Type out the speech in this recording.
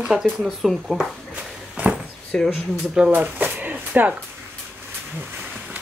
Соответственно, сумку Сережу забрала. Так.